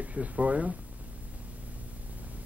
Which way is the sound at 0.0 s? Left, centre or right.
Right.